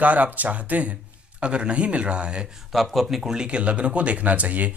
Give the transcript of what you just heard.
आप चाहते हैं अगर नहीं मिल रहा है तो आपको अपनी कुंडली के लग्न को देखना चाहिए।